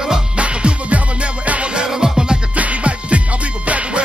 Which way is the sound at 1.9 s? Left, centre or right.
Centre.